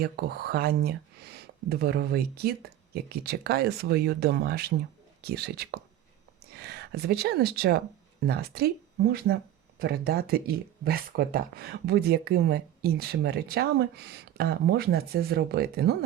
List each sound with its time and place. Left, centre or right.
0.0 s speech: right